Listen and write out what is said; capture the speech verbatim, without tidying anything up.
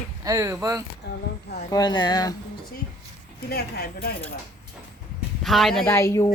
เออเบิ่ง เอาลองถ่าย ก็แล้ว ดูสิที่แรกถ่ายไม่ได้หรอวะ ทายน่ะได้อยู่.